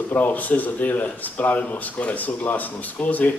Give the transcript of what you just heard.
Prav vse zadeve spravimo skoraj soglasno skozi.